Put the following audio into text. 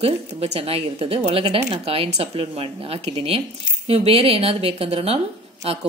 ತುಂಬ ಚೆನ್ನಾಗಿರ್ತದೆ. ಒಳಗಡೆ ನಾನು ಕಾಯಿನ್ಸ್ ಅಪ್ಲೋಡ್ ಮಾಡಿ ಹಾಕಿದ್ದೀನಿ. ನೀವು ಬೇರೆ ಏನಾದ್ರು ಬೇಕಂದ್ರೆ ನಾನು ಹಾಕೋ.